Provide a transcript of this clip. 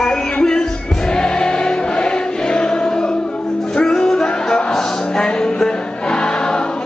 I will stay with you through the ups and the downs.